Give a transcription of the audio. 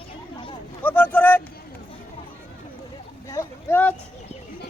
Forward, sorry. Yes.